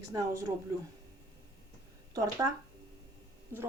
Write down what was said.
З нього зроблю торта.